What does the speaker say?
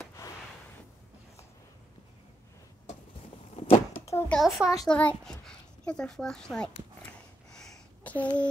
Can we got a flashlight? Here's our flashlight. Okay.